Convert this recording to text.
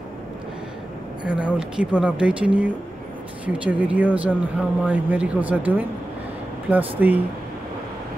And I will keep on updating you future videos on how my marigolds are doing, plus the